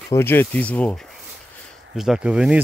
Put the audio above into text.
Făget, izvor. Deci dacă veniți